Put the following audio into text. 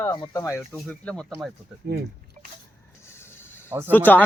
మొత్తం 250లో మొత్తం అయిపోతుంది. సో చాలా.